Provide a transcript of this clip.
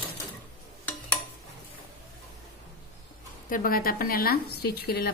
तर बघा आता आपण याला स्टिच केलेला.